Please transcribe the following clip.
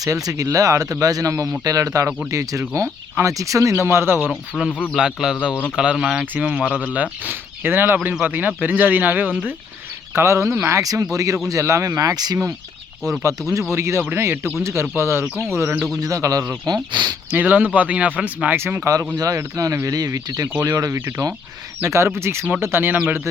சேல்ஸுக்கு இல்லை. அடுத்த பேட்ச் நம்ம முட்டையில் எடுத்து அடை கூட்டி வச்சுருக்கோம். ஆனால் சிக்ஸ் வந்து இந்த மாதிரி தான் வரும். Full and full Black colour தான் வரும். கலர் மேக்ஸிமம் வரதில்லை. எதனால் அப்படின்னு பார்த்தீங்கன்னா, பெருஞ்சாதினாவே வந்து கலர் வந்து மேக்ஸிமம் பொரிக்கிற குஞ்சு எல்லாமே மேக்ஸிமம் ஒரு 10 குஞ்சு பொரிக்குது அப்படின்னா 8 குஞ்சு கருப்பாக தான் இருக்கும். ஒரு 2 குஞ்சு தான் கலர் இருக்கும். இதில் வந்து பார்த்தீங்கன்னா friends, maximum colour குஞ்செல்லாம் எடுத்து நான் வெளியே விட்டுட்டேன், கோழியோடு விட்டுட்டோம். இந்த கருப்பு சிக்ஸ் மட்டும் தனியாக நம்ம எடுத்து.